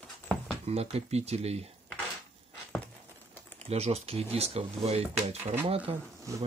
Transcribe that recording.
Накопителей для жестких дисков 2.5 формата.